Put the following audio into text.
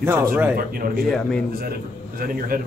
No, right. You know what I mean? Yeah, I mean, Is that in your head?